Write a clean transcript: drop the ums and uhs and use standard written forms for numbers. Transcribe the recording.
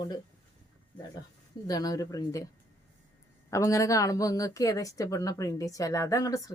കൊണ്ട് ഇതാട്ടോ, ഇതാണ് ഒരു പ്രിന്റ്. അപ്പോൾ ഇങ്ങനെ കാണുമ്പോൾ നിങ്ങൾക്ക് ഏതാ ഇഷ്ടപ്പെടുന്ന പ്രിന്റ് വെച്ചാൽ അതങ്ങോട്ട്.